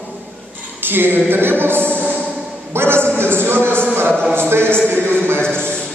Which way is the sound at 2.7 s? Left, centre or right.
Right.